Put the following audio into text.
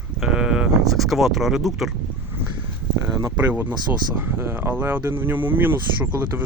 З екскаватора редуктор на привод насоса. Але один в ньому мінус, що коли ти